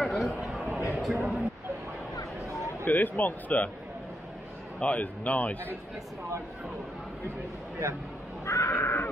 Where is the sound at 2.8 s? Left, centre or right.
Left.